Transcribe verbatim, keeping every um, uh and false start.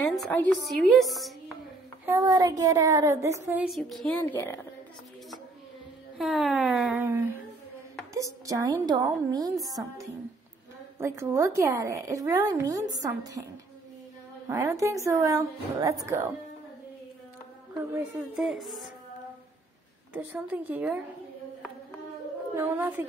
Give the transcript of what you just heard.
Are you serious? How about I get out of this place? You can't get out of this place. Hmm. This giant doll means something. Like, look at it. It really means something. I don't think so. Well, let's go. What is this? There's something here? No, nothing.